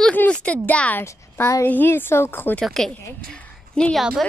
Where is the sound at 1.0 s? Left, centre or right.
Left.